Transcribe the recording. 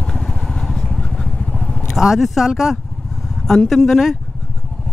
आज इस साल का अंतिम दिन है।